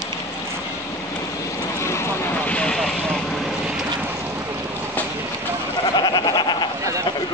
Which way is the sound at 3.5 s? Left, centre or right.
Centre.